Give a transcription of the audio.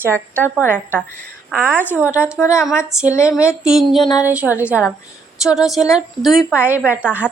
একটার পর একটা। আজ হঠাৎ করে আমার ছেলে মেয়ে তিনজনের শরীর খারাপ। ছোট ছেলের দুই পায়ে ব্যথা।